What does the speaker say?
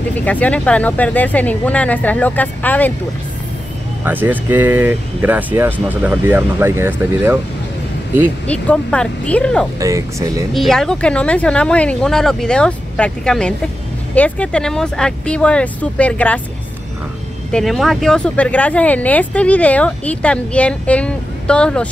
Notificaciones para no perderse ninguna de nuestras locas aventuras. Así es que gracias, no se les olvide darnos like en este video y compartirlo. Excelente. Y algo que no mencionamos en ninguno de los videos prácticamente es que tenemos activo el super gracias. Tenemos activo super gracias en este video y también en todos los